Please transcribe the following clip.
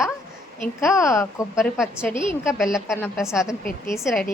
ఇంకా కొబ్బరి పచ్చడి, ఇంకా బెల్లపన్నం ప్రసాదం పెట్టేసి రెడీ.